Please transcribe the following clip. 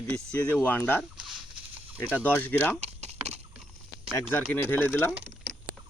দিচ্ছি যে ওয়ান্ডার, এটা 10 গ্রাম এক জারকিনে ঢেলে দিলাম।